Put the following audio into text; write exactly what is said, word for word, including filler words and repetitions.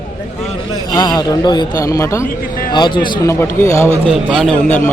ఆహా, రెండో ఈత అనమాట. ఆవు చూసుకున్నప్పటికీ ఆవు అయితే బాగానే ఉంది అనమాట.